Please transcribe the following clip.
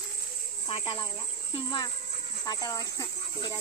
काटा लागला, काटा लागला.